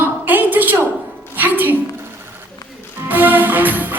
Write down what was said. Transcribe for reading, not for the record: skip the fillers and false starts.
에이트쇼 화이팅!